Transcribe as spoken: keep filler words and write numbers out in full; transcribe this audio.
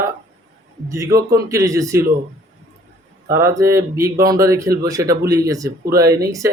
দীর্ঘক্ষণ ক্রিজে ছিল, তারা যে বিগ বাউন্ডারি খেলবো সেটা ভুলেই গেছে পুরো ইনিংসে।